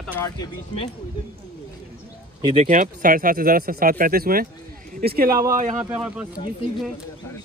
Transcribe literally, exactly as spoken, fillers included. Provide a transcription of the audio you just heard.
और आठ के बीच में। ये देखें आप, साढ़े सात से ज़रा सात पैंतीस हुए हैं। इसके अलावा यहाँ पे हमारे पास ये चीज़ है।